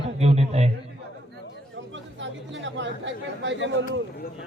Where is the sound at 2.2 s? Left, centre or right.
Right.